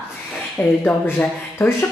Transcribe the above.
Dobrze, to jeszcze.